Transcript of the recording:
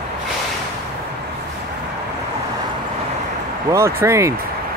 Well trained.